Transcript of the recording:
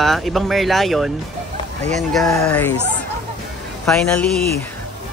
Ibang Merlion. Ayan guys. Finally.